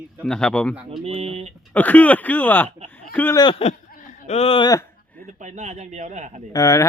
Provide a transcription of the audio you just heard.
นะครับผม มันมี เออคือว่ะคือเลยเออ นี่จะไปหน้าอย่างเดียวนะนี่ เออนะ